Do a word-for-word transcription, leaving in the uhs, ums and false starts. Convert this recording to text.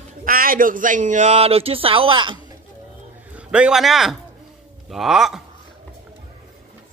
Ai được giành được chiếc sáo các bạn? Đây các bạn nhá. Đó.